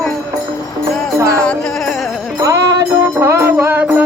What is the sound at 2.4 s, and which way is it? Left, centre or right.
Music, right.